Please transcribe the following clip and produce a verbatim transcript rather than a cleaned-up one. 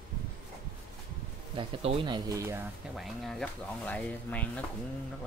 Đây, cái túi này thì các bạn gấp gọn lại mang nó cũng rất là.